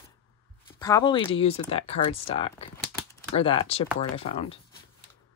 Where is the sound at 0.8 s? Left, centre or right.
Centre.